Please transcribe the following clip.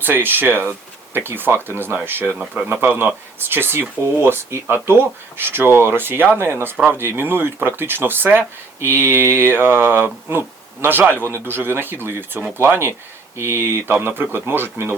Це ще такі факти, не знаю, ще напевно з часів ООС і АТО, що росіяни насправді мінують практично все, і ну, на жаль, вони дуже винахідливі в цьому плані. І там, наприклад, можуть мінувати.